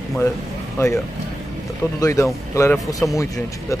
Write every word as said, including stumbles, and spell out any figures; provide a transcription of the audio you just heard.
Uma... Aí, ó. Tá todo doidão. A galera fuça muito, gente. Dá